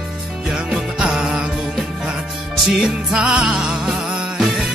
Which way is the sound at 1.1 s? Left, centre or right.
Centre.